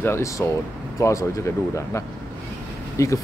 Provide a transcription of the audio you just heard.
这样一手抓手就可以录的。那一个。